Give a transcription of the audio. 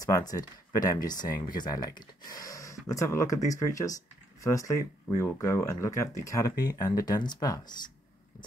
Sponsored, but I'm just saying because I like it. Let's have a look at these creatures. Firstly, we will go and look at the Caterpie and the Dunsparce. Let's